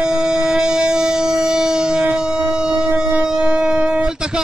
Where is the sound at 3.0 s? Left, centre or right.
Right.